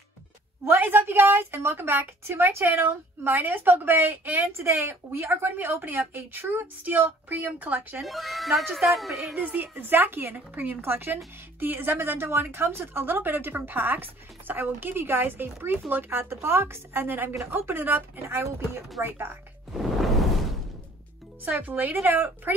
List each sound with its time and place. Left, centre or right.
0.9 s a woman's voice: right
8.0 s speech: centre
9.3 s a woman's voice: right
19.7 s music: centre
21.5 s speech: right